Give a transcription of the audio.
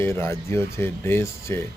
રાજ્યો છે, દેશ છે.